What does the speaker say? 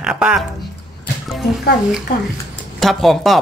อ้าปาก นึกก่อนนึกก่อน ถ้าพร้อมตอบ